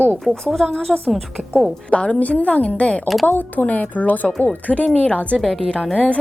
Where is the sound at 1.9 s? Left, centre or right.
Left.